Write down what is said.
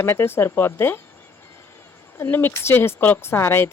అయితే సరిపోద్ది. అన్నీ మిక్స్ చేసేసుకోవాలి ఒకసారి అయితే.